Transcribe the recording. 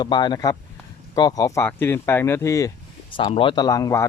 บายนะครับ ก็ขอฝากที่ดินแปลงเนื้อที่ 300 ตารางวา